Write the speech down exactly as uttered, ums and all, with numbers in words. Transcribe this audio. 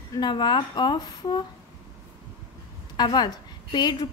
Nawab of Awadh paid.